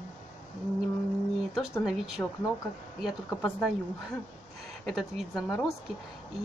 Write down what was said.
Не то что новичок, но как я только познаю этот вид заморозки. И